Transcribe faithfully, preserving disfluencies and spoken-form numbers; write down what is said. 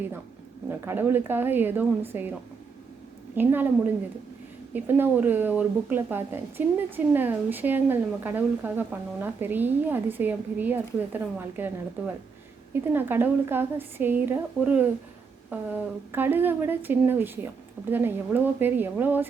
தான். கடவுளுக்காக ஏதோ ஒன்று செய்கிறோம், என்னால் முடிஞ்சது. இப்போ தான் ஒரு ஒரு புக்கில் பார்த்தேன், சின்ன சின்ன விஷயங்கள் நம்ம கடவுளுக்காக பண்ணோன்னா பெரிய அதிசயம், பெரிய அற்புதத்தை நம்ம வாழ்க்கையில் நடத்துவார். இது நான் கடவுளுக்காக செய்கிற ஒரு கடுகை விட சின்ன விஷயம். அப்படி தானே? எவ்வளவோ பேர் எவ்வளவோ.